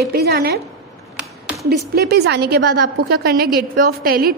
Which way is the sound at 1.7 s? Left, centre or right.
Right.